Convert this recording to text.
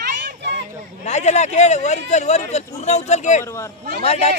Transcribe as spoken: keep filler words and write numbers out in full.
नाही झाला खेळ. वर उचल, वर उचल, पूर्ण उचल खेळ. आम्हाला.